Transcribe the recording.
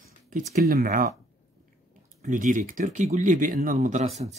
كيتكلم مع le directeur، كيقول ليه بان المدرسة.